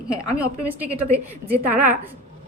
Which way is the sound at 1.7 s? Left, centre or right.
Right.